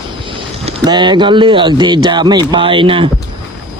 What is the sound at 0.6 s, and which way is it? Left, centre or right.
Speech, centre.